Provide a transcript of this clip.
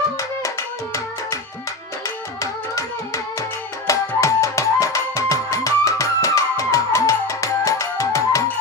সঙ্গে কইরা নিও রে।